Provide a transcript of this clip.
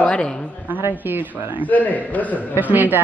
Wedding. I had a huge wedding. Sydney, listen. There's me and Dad.